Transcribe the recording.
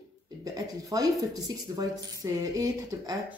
اتبقت لي 5. 56 divide 8 هتبقى.